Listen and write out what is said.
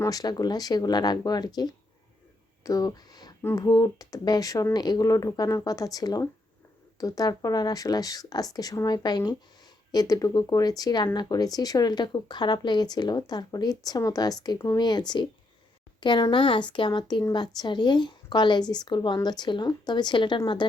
মশলাগুলো সেগুলো রাখবো আর কি। তো ভুট, বেসন এগুলো ঢোকানোর কথা ছিল, তো তারপর আর আসলে আজকে সময় পাইনি। এতটুকু করেছি, রান্না করেছি। শরীরটা খুব খারাপ লেগেছিল, তারপরে ইচ্ছা মতো আজকে ঘুমিয়েছি। কেননা আজকে আমার তিন বাচ্চারই কলেজ স্কুল বন্ধ ছিল। তবে ছেলেটার মাদ্রাসা।